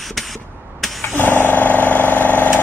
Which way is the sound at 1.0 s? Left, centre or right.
Left.